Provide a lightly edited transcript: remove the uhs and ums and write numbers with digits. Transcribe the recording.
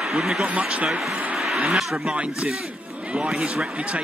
Wouldn't have got much though. And that reminds him why his reputation.